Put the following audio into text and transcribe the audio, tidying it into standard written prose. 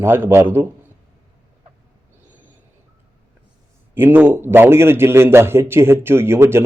ಆಗಬಾರದು. ಇನ್ನು ದಾವಣಗೆರೆ ಜಿಲ್ಲೆಯಿಂದ ಹೆಚ್ಚು ಹೆಚ್ಚು ಯುವ ಜನ.